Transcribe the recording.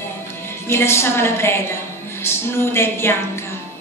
Mi lasciava la preda, nuda e bianca.